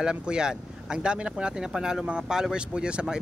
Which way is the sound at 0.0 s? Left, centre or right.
Centre.